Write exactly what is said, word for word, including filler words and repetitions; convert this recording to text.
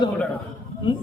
টাকা।